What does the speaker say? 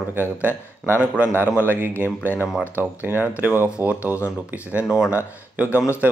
ಮಾಡಬೇಕಾಗುತ್ತೆ. ನಾನು ಕೂಡ ನಾರ್ಮಲಾಗಿ ಗೇಮ್ ಪ್ಲೇನ ಮಾಡ್ತಾ ಹೋಗ್ತೀನಿ. ನನ್ನ ಹತ್ರ ಇವಾಗ 4000 ರುಪೀಸ್ ಇದೆ. ನೋಡೋಣ, ಇವಾಗ ಗಮನಿಸ್ತಾ.